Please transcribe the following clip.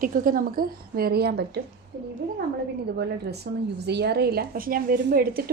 ടിക്കൊക്കെ നമുക്ക് വെയർ ചെയ്യാൻ പറ്റും. പിന്നെ ഇവിടെ നമ്മൾ പിന്നെ ഇതുപോലെ ഡ്രസ്സൊന്നും യൂസ് ചെയ്യാറേ ഇല്ല. പക്ഷെ ഞാൻ വരുമ്പോൾ എടുത്തിട്ട്.